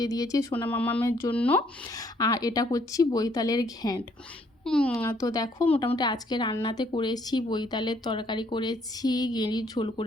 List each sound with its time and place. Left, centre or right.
0.0 s speech: centre
4.6 s speech: centre